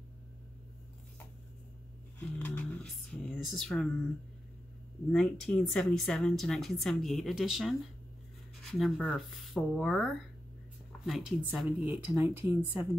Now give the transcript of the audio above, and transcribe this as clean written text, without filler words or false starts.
And let's see, this is from 1977 to 1978 edition. Number 4, 1978 to 1979.